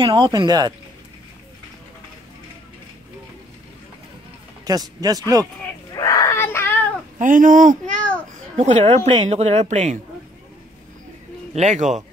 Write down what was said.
Can open that. Just look. No. I know. No. Look at the airplane. Look at the airplane. Lego.